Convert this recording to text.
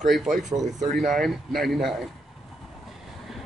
Great bike for only $39.99.